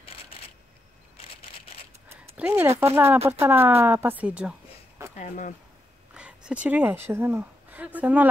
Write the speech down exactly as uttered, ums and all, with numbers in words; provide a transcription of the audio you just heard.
Prendila e portala, portala a passeggio. Eh, ma... Se ci riesce, se no. Se no.